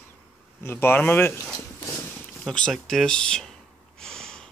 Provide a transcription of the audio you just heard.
The bottom of it looks like this.